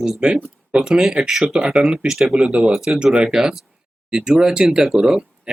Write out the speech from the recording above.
বুঝবে। প্রথমে 158 পৃষ্ঠায় বলে দেওয়া আছে জোড়ায় কাজ। যে জোড়ায় চিন্তা করো।